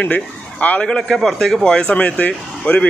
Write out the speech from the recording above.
ഉണ്ട്. ആളുകളൊക്കെ പുറത്തേക്ക് പോയ സമയത്ത് ഒരു